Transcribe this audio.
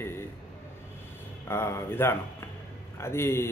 విధానం. అది.